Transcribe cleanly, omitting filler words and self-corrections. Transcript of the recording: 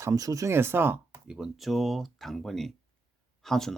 탐수 중에서 이번 주 당번이 한수.